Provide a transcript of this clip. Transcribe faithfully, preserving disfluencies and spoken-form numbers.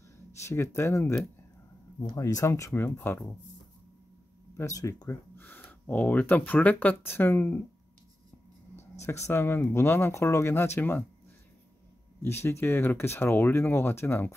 시계 떼는데 뭐 한 이, 삼 초면 바로 뺄 수 있고요. 어, 일단 블랙 같은 색상은 무난한 컬러긴 하지만 이 시계에 그렇게 잘 어울리는 것 같지는 않고.